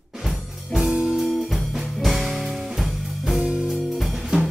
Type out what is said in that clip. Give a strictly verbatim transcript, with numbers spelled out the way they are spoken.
(no speech)